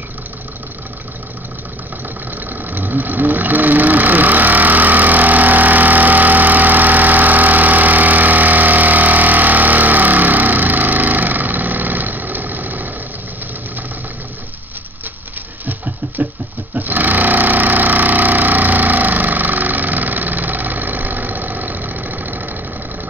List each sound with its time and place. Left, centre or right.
2.5 s engine: right
15.6 s a sound: right
16.7 s sewing machine: right